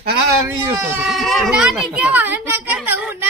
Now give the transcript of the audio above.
આ રહ્યો. નાની કેવા હંધા કરતા હું.